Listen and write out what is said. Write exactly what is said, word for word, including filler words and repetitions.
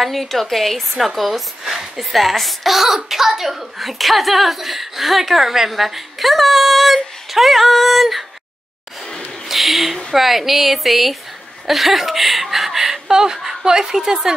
Our new doggy, Snuggles, is there. Oh, Cuddle. Cuddles. I can't remember. Come on, try it on. Right, New Year's Eve. Look. Oh, what if he doesn't?